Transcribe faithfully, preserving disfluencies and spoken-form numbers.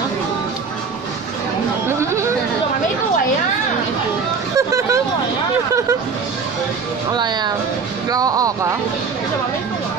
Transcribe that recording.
มันไม่สวยอ่ะ สวยอ่ะ อะไรอ่ะ รอออกเหรอ แต่มันไม่สวย